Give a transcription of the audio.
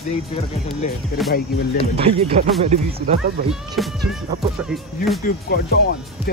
देख तेरे कैसे ले तेरे भाई की बल्ले बल्ले। भाई ये गाना मैंने भी सुना था भाई, क्या पता है। यूट्यूब का डॉन।